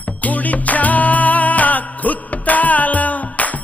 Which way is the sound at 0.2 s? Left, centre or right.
Left.